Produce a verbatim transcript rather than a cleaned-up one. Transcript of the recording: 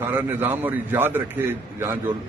सारा निज़ाम और याद रखे यहाँ जो।